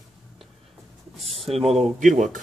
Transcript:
Es el modo Gerwalk.